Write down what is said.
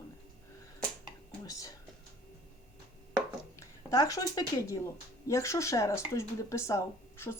Ось. Так що ось таке діло. Якщо ще раз хтось буде писав, що